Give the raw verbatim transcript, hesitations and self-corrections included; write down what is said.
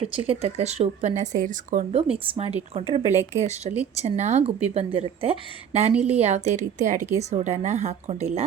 ರುಚಿಗೆ ತಕ್ಕಷ್ಟು ಉಪ್ಪನ್ನು ಸೇರಿಸ್ಕೊಂಡು ಮಿಕ್ಸ್ ಮಾಡಿ ಇಟ್ಕೊಂಡ್ರೆ ಬೆಳಗ್ಗೆ ಅಷ್ಟರಲ್ಲಿ ಚೆನ್ನಾಗಿ ಉಬ್ಬಿ ಬಂದಿರುತ್ತೆ. ನಾನಿಲ್ಲಿ ಯಾವುದೇ ರೀತಿ ಅಡುಗೆ ಸೋಡಾನ ಹಾಕ್ಕೊಂಡಿಲ್ಲ.